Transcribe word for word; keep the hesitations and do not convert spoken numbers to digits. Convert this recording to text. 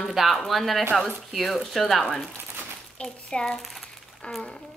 That one that I thought was cute. Show that one. It's a, um,